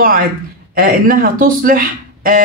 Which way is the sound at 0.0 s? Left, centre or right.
Right.